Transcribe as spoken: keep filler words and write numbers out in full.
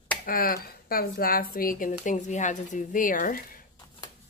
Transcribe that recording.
Uh, that was last week and the things we had to do there.